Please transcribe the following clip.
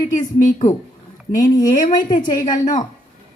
మీకు నేను ఏమైతే చేయగలనో.